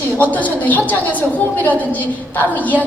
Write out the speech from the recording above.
어떠셨나요? 현장에서 호흡이라든지 따로 이야기.